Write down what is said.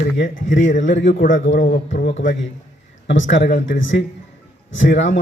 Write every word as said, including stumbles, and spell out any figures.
ಹಿರಿಯರೆಲ್ಲರಿಗೂ ಕೂಡ ಗೌರವಪೂರ್ವಕವಾಗಿ ನಮಸ್ಕಾರಗಳನ್ನು ತಿಳಿಸಿ, ಶ್ರೀರಾಮ.